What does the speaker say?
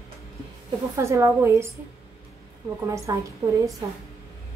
Eu vou fazer logo esse. Vou começar aqui por esse, ó.